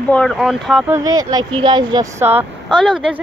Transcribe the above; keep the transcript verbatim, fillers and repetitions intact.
Board on top of it, like you guys just saw. Oh look, there's